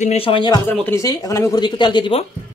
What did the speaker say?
3 minute সময় নিয়ে ভালো করে মথে নিছি। এখন আমি উপরে একটু তেল দিয়ে দিব।